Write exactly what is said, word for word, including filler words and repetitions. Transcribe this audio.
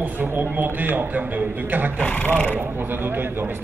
Ont augmenté en termes de, de caractère rural, la course d'Auteuil.